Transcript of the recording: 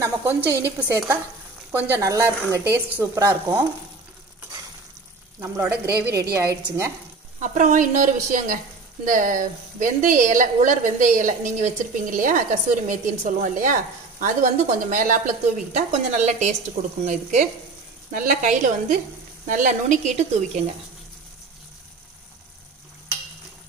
நம்ம கொஞ்சம் இனிப்பு சேர்த்தா கொஞ்சம் நல்லா இருக்குங்க, டேஸ்ட் சூப்பராக இருக்கும். நம்மளோட கிரேவி ரெடி ஆயிடுச்சுங்க. அப்புறம் இன்னொரு விஷயங்க, இந்த வெந்தய இலை, உலர் வெந்தய இலை நீங்கள் வச்சுருப்பீங்க இல்லையா, கசூரி மேத்தின்னு சொல்லுவோம் இல்லையா, அது வந்து கொஞ்சம் மேலாப்பில் தூவிக்கிட்டால் கொஞ்சம் நல்லா டேஸ்ட் கொடுக்குங்க. இதுக்கு நல்லா கையில் வந்து நல்லா நுணுக்கிட்டு தூவிக்கங்க.